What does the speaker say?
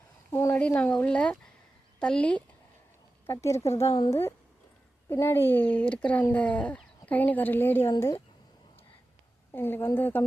3 அடி நாங்கள் உள்ளே தள்ளி கத்தியிருக்கிறது தான் வந்து பின்னாடி இருக்கிற அந்த கைனிக்கார லேடி வந்து எங்களுக்கு வந்து.